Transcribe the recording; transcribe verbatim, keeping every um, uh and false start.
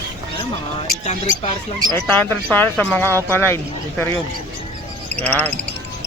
Ayan, mga eight hundred pares lang to. eight hundred pares sa mga opaline, Sir Yub. Yan.